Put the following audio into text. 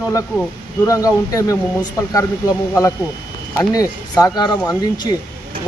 వాళ్ళకు దూరంగా ఉంటే మేము మున్సిపల్ కార్మికులము వాళ్ళకు అన్ని సహకారం అందించి.